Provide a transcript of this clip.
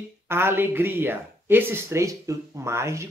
a alegria. Esses três, mais de